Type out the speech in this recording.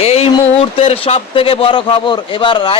এই মুহূর্তের সব থেকে বড় খবর, এবার।